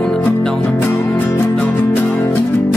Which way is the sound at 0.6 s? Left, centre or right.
Left.